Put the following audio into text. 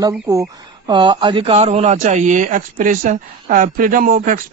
को अधिकार होना चाहिए, expression, freedom of.